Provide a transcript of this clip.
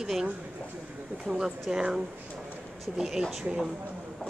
Leaving, we can look down to the atrium.